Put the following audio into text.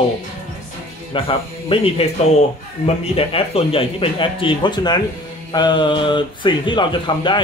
นะครับไม่มี Play Store มันมีแต่แอปส่วนใหญ่ที่เป็นแอปจีน เพราะฉะนั้น สิ่งที่เราจะทำได้